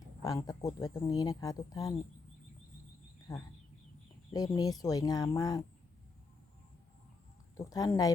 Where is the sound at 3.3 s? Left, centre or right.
Centre.